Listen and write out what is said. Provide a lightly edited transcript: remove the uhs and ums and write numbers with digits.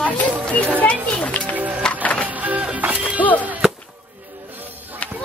Pretending.